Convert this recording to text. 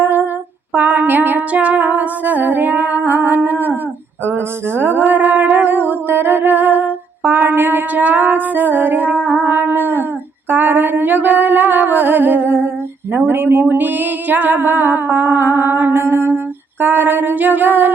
पाण्याच्या सऱ्यान, असं वराड उतरलं पाण्याच्या सऱ्यान. कारण जग लावलं नवरी मुलीच्या बापान, कारण जग.